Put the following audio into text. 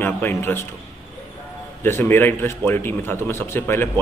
आपका इंटरेस्ट हो। जैसे मेरा इंटरेस्ट पॉलिटी में था तो मैं सबसे पहले।